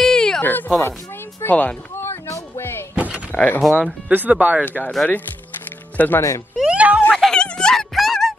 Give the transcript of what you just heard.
Here, hold on. Hold on. Car, no way. All right, hold on. This is the buyer's guide. Ready? It says my name. No way! This is our car!